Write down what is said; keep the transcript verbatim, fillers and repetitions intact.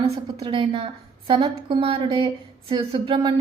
మానసపుత్రుడైన సనత్కుమారుడే సుబ్రహ్మణ్యుడు.